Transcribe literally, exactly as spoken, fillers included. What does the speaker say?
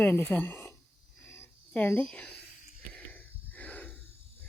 చూడండి ఫ్రెండ్, చూడండి.